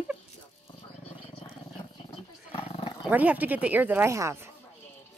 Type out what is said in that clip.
Why do you have to get the ear that I have?